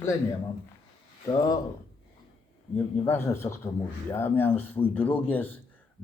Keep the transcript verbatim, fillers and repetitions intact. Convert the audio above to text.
Myślenie mam. To nie, nieważne, co kto mówi. Ja miałem swój drugie,